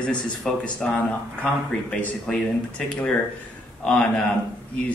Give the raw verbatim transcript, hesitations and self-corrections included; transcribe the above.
Business is focused on uh, concrete, basically, and in particular on um, using.